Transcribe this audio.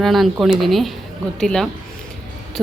ಮಾಡೋಣ ಅಂದ್ಕೊಂಡಿದ್ದೀನಿ, ಗೊತ್ತಿಲ್ಲ.